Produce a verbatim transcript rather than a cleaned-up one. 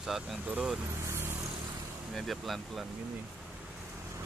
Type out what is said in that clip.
Saat yang turun, ini dia pelan-pelan gini.